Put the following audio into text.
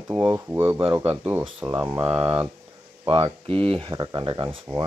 Warahmatullahi wabarakatuh. Selamat pagi rekan-rekan semua.